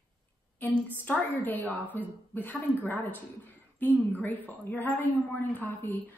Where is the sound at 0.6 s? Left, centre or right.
Left.